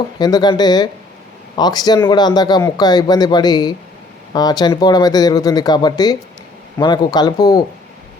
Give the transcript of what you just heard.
ఎందుకంటే ఆక్సిజన్ కూడా అందాక మొక్క ఇబ్బంది పడి చనిపోవడం అయితే జరుగుతుంది. కాబట్టి మనకు కలుపు.